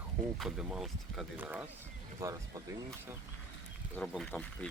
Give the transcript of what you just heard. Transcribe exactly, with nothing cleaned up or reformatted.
Подималась тільки один раз. Зараз подивимося. Зробимо там.